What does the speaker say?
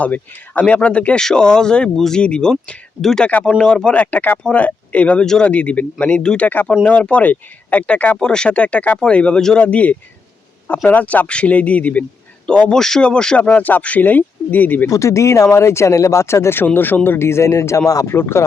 হবে। আমি আপনাদেরকে সহজে বুঝিয়ে দিব। দুইটা কাপড় নেওয়ার পর একটা কাপড় এইভাবে জোড়া দিয়ে দিবেন, মানে দুইটা কাপড় নেওয়ার পরে একটা কাপড়ের সাথে একটা কাপড় এইভাবে জোড়া দিয়ে আপনারা চাপ সেলাই দিয়ে দিবেন। তো অবশ্যই অবশ্যই আপনারা চাপ সেলাই দিয়ে দিবেন। প্রতিদিন আমার এই চ্যানেলে বাচ্চাদের সুন্দর সুন্দর ডিজাইনের জামা আপলোড করা।